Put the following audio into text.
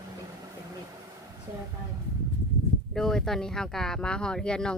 เป็นมิตร เชื่อได้ โดยตอนนี้เฮากามาฮอดเฮือนน้อง